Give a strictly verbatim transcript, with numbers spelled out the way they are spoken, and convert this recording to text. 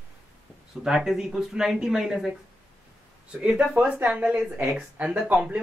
So that is equals to ninety minus x. So if the first angle is x and the complement